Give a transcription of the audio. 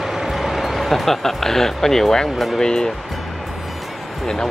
Có nhiều quán Plan B nhìn không.